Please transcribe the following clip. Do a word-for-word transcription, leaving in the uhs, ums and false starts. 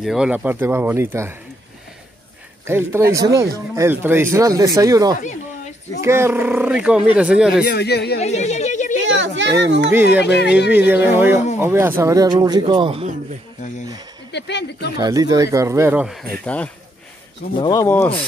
Llegó la parte más bonita. El tradicional, el tradicional desayuno. Qué rico, mire, señores. Envídiame, envídiame. Voy a, voy a saborear un rico caldito de cordero. Ahí está. Nos vamos.